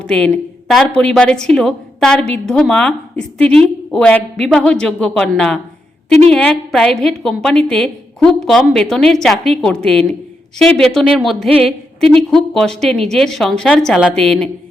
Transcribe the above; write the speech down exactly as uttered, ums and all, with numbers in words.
করতেন। তার পরিবারে ছিল তার বৃদ্ধ মা, স্ত্রী ও এক বিবাহযোগ্য কন্যা। তিনি এক প্রাইভেট কোম্পানিতে খুব কম বেতনের চাকরি করতেন। সেই বেতনের মধ্যে তিনি খুব কষ্টে নিজের সংসার চালাতেন।